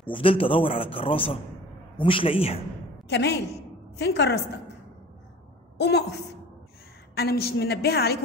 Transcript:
وفضلت أدور على الكراسة ومش لاقيها. كمال، فين كراستك؟ قوم اقف، أنا مش منبهه عليكم.